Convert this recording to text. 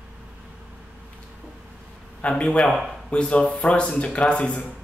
And be well with the fluorescent glasses.